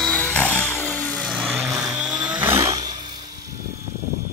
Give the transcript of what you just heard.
(no speech)